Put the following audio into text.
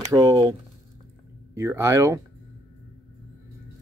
Control your idle.